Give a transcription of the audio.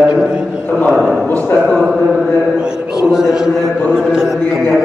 قىلمايلى. مۇستەقىللىق دېمىدى، ئۇنى دېمىدى، بۇنى دېمىدى دېگەن.